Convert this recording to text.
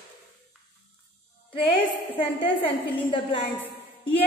Trace sentence and fill in the blanks. Here.